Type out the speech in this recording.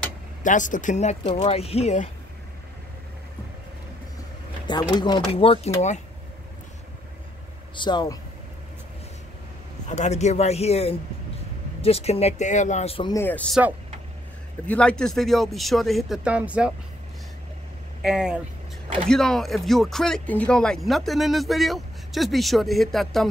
That's the connector right here that we're going to be working on. So I got to get right here and disconnect the airlines from there. So if you like this video, be sure to hit the thumbs up. And if you're a critic and you don't like nothing in this video, just be sure to hit that thumbs